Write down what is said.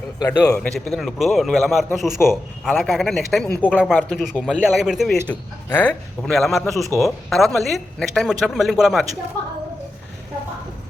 లడ్డు, నేను చెప్పింది నేను ఇప్పుడు నువ్వు ఎలా మారుతున్నావు చూసుకో. అలా కాకుండా నెక్స్ట్ టైం ఇంకొకలా మారుతుంది చూసుకో. మళ్ళీ అలాగే పెడితే వేస్ట్. ఇప్పుడు నువ్వు ఎలా మారుతున్నావు చూసుకో, తర్వాత మళ్ళీ నెక్స్ట్ టైం వచ్చినప్పుడు మళ్ళీ ఇంకోలా మార్చు.